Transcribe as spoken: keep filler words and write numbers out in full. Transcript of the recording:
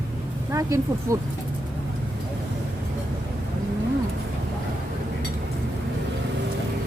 น่ากินฝุดๆ อืม